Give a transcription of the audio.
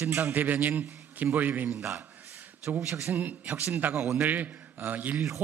혁신당 대변인 김보협입니다. 조국혁신당은 오늘 1호.